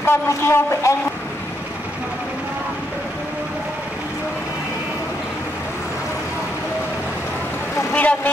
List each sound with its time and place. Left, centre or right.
0.0 s speech: left
7.9 s speech: centre